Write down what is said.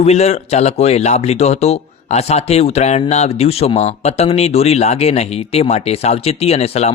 Wheeler ચાલકોએ લાભ લીધો હતો. આ સાથે ઉત્તરાયણના દિવસોમાં પતંગની દોરી લાગે નહીં તે માટે સાવચેતી અને સલામત.